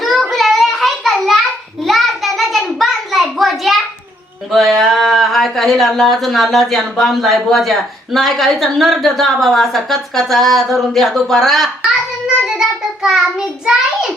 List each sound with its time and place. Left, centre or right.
0.0 s child singing: centre
1.8 s a sound: centre
4.5 s speech: centre
12.5 s child singing: centre